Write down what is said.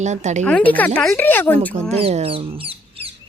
எல்லாம் தடவி அவந்திகா தள்ளுறியா? நமக்கு வந்து.